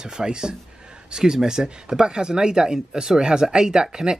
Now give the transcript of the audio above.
Interface. Excuse me, sir. The back has an ADAT has an ADAT connector.